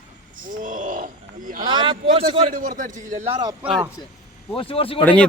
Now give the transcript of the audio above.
പുറത്തടിച്ചില്ല, എല്ലാരും അപ്പുറം അടിച്ചേ. തുടങ്ങി.